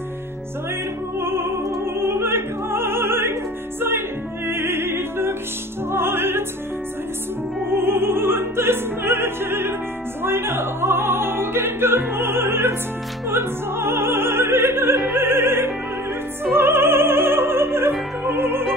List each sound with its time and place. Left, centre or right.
1.2 s music: right
2.0 s opera: right
4.5 s music: right
7.7 s opera: right
13.3 s music: right